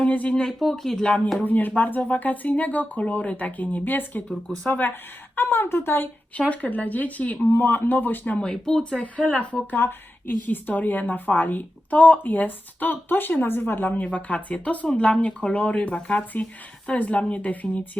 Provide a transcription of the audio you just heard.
Z innej półki, dla mnie również bardzo wakacyjnego, kolory takie niebieskie, turkusowe, a mam tutaj książkę dla dzieci, nowość na mojej półce, Hela Foka i historię na fali. To się nazywa dla mnie wakacje, to są dla mnie kolory wakacji, to jest dla mnie definicja.